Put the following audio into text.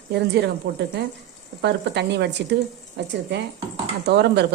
பெருஞ்சீரகம் போட்டிருக்கேன். பருப்பை தண்ணி வடிச்சிட்டு வச்சுருக்கேன். நான் துவரம் பருப்பு.